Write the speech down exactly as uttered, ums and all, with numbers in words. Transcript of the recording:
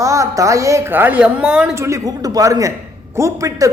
தாயே காளி அம்மான்னு சொல்லி கூப்பிட்டு பாருங்க. கூப்பிட்ட.